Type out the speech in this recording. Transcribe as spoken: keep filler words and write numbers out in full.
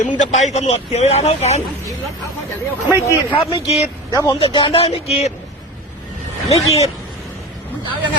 มึงจะไปตำรวจเสียเวลาเท่ากัน ไม่กรีดครับไม่กรีดเดี๋ยวผมจัดการได้ไม่กรีด ไม่กรีด มึงเอายังไง